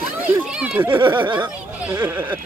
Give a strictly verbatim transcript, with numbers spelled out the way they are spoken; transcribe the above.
No, he did. No, he did.